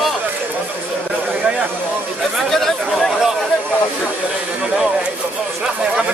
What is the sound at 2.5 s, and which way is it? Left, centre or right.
Speech, centre.